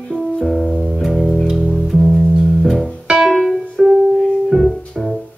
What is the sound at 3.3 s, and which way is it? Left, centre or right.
Music, centre.